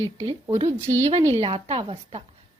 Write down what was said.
വീട്ടിൽ ഒരു ജീവനില്ലാത്ത അവസ്ഥ.